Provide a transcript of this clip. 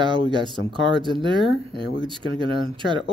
We got some cards in there, and we're just gonna try to